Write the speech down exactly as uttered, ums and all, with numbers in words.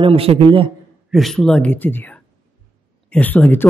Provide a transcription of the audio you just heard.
Bu şekilde Resulullah gitti diyor. Resulullah gitti.